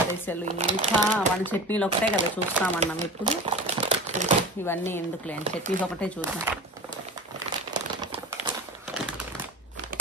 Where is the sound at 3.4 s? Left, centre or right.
Centre.